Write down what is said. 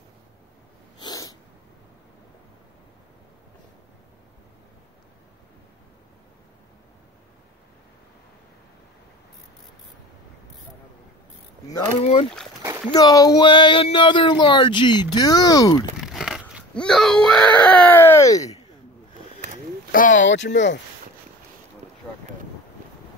Another one? No way, another largie, dude. No way! Oh, watch your mouth. Where the truck at?